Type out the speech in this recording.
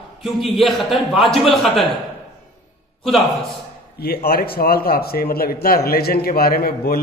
क्योंकि ये कत्ल वाजिबुल कत्ल है। खुदा हाफिज़। ये और एक सवाल था आपसे, मतलब इतना रिलीजन के बारे में बोल।